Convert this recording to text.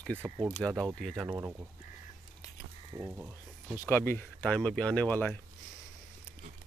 की सपोर्ट ज़्यादा होती है जानवरों को, तो उसका भी टाइम अभी आने वाला है।